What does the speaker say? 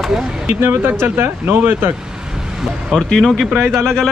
कितने बजे तक चलता है? 9 बजे तक. और तीनों की प्राइस अलग अलग?